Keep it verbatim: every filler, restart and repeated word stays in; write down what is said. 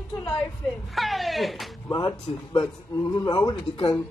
To lɔre fare. Mate, but menim a wode di kan.